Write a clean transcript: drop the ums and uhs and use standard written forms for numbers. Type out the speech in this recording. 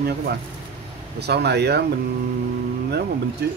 Nha các bạn. Rồi sau này á, mình nếu mà mình